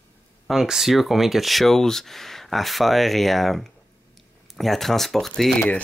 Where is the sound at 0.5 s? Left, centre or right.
Centre.